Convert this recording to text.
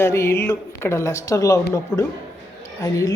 గారి ఇల్లు ఇక్కడ లెస్టర్లో ఉన్నప్పుడు ఆయన ఇల్లు.